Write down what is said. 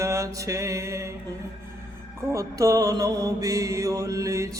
গেছে, কত নবী ওলি।